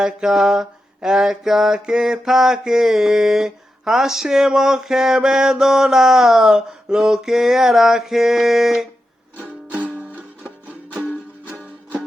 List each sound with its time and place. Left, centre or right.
0.0 s mantra: centre
9.4 s music: centre